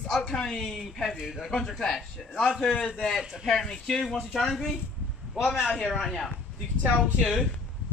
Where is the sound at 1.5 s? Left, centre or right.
Centre.